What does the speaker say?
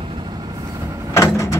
(no speech)